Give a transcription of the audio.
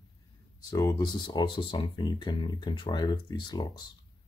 So this is also something you can try with these locks.